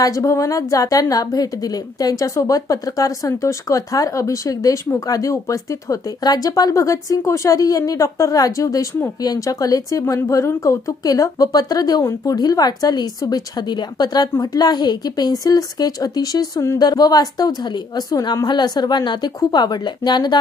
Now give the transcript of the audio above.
राजभवनात जात त्यांना भेट दिले. त्यांच्यासोबत पत्रकार संतोष कथार, अभिषेक देशमुख आदी उपस्थित होते. राज्यपाल भगतसिंग कोश्यारी यांनी डॉक्टर राजीव देशमुख यांच्या कलेचे मनभरून कौतुक केलं व पत्र देऊन पुढील वाटचालीस शुभेच्छा दिल्या. पत्रात म्हटलं आहे की पेन्सिल स्केच अतिशय सुंदर व वास्तव झाले असून आम्हाला सर्वांना ते खूप आवडले. ज्ञानदान.